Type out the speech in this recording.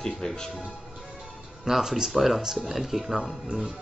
Gegner geschrieben? Na, für die Spoiler, es gibt einen Endgegner.